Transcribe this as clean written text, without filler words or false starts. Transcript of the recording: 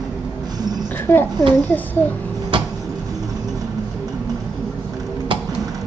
Crap, man, just so.